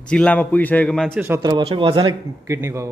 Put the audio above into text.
जिल्लामा पुगिसकेको मान्छे 17 वर्षको अचानक किडनी गएको।